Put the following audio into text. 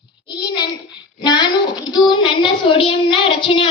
ಇಲ್ಲಿ ಇದು ನನ್ನ ಸೋಡಿಯಂನ ರಚನೆ.